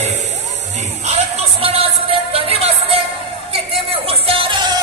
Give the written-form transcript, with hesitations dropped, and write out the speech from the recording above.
अरे दुश्मन असते, गरीब असते, किती बी हुशार.